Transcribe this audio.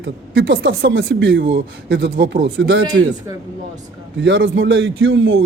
Ты поставь сама себе его, этот вопрос, и дай ответ. Українською, будь ласка. Я розмовляю якою мовою?